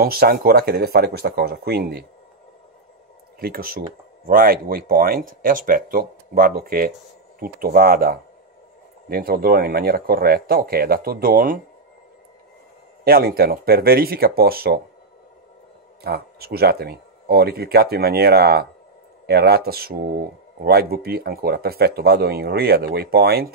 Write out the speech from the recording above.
Non sa ancora che deve fare questa cosa, quindi clicco su Write Waypoint e aspetto, guardo che tutto vada dentro il drone in maniera corretta. Ok, ha dato done e all'interno per verifica posso, ah, scusatemi, ho ricliccato in maniera errata su Write WP ancora, perfetto, vado in Read Waypoint.